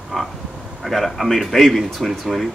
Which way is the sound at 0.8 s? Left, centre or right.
Centre.